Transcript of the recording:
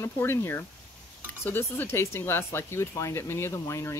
Going to pour it in here. So this is a tasting glass like you would find at many of the wineries.